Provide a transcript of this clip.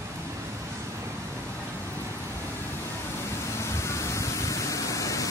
(no speech)